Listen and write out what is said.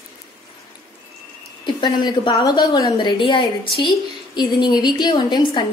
இப்போ நம்மளுக்கு பாவக்காய் குழம்பு ரெடி ஆயிடுச்சு. இது நீங்கள் weekly one times.